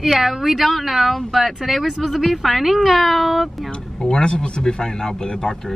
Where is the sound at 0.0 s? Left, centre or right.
Centre.